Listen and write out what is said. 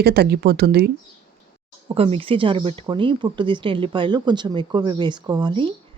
తగ్గిపోతుంది. ఒక mixie jar పెట్టుకొని పొట్టు తీసిన ఎల్లిపాయలు కొంచెం ఎక్కువ వేసుకోవాలి.